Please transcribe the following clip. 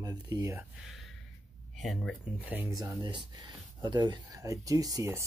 Of the handwritten things on this, although I do see a